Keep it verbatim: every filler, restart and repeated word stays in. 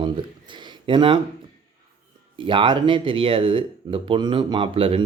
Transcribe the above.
வந்து. ஏன்னா யாருன்னே தெரியாது, இந்த பொண்ணு மாப்பிள்ளை ரெண்டு.